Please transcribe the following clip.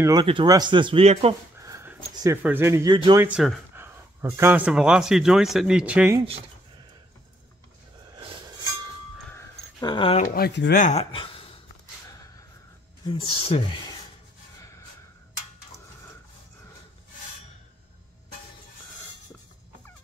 Look at the rest of this vehicle, see if there's any U-joints or constant velocity joints that need changed. I like that. Let's see.